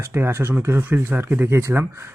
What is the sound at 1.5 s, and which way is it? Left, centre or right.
Speech, right.